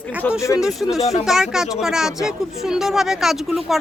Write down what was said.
এত সুন্দর সুন্দর সুতার কাজ করা আছে, খুব সুন্দরভাবে কাজগুলো করা।